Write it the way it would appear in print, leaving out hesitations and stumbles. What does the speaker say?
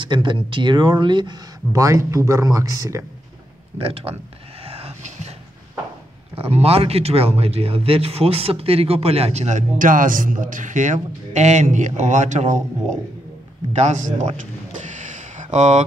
And anteriorly by tuber maxillae. That one. Mark it well, my dear, that fossa pterygopalatina does not have any lateral wall. Does not.